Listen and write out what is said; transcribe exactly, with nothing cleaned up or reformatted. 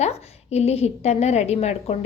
ಇಲ್ಲಿ ಹಿಟ್ಟನ್ನು ರೆಡಿ ಮಾಡ್ಕೊಂಡು.